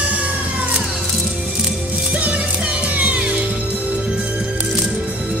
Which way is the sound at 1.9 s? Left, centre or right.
Right.